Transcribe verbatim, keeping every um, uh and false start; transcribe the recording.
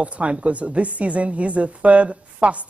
Of time, because this season he's the third fastest.